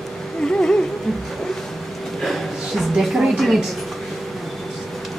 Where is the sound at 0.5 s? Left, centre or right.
Centre.